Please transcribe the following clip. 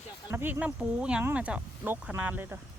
น้ำพริกน้ำปูหยังนะเจ้า ดกขนาดเลยเจ้า